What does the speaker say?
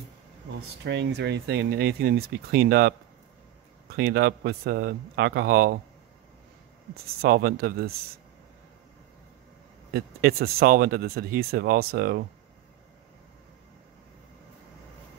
Little strings or anything, and anything that needs to be cleaned up with alcohol. It's a solvent of this. It's a solvent of this adhesive also.